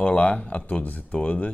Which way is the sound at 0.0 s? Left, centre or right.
Left.